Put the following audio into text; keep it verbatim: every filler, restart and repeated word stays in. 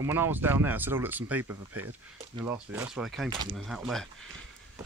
And when I was down there, I said, oh look, some people have appeared in the last video. That's where they came from, they're out there.